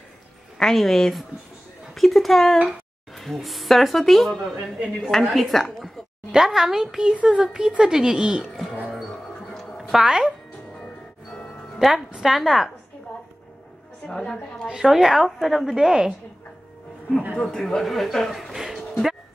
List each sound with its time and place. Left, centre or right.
0.6 s a woman's voice: centre
6.3 s a child's voice: centre
9.5 s music: centre
10.0 s a child's voice: centre
11.3 s a sound: centre
12.2 s a child's voice: centre
14.0 s a woman's voice: centre
14.7 s a child's voice: centre
17.4 s a woman's voice: centre
17.8 s a woman's voice: centre